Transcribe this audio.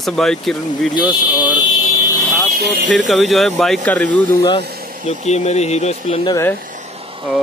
Bike की videos, और आपको फिर कभी जो है बाइक का रिव्यू दूंगा, जो कि ये मेरी हीरो स्प्लेंडर है। और।